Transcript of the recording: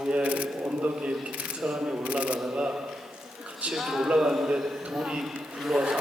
언덕에 이렇게 두 사람이 올라가다가 같이 이렇게 올라가는데 돌이 굴러와서.